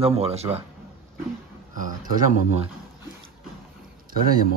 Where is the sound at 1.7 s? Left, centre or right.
Right.